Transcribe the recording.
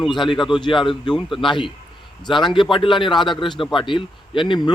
झाली का तो GR देऊन? तर नाही. जरांगे पाटील आणि राधाकृष्ण पाटील यांनी मिळून.